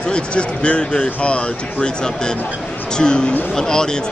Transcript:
So it's just very, very hard to create something to an audience.